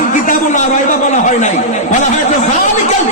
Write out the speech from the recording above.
কিতাবুল লা রাইবা বলা হয় নাই, বলা হয়েছে যালিকাল।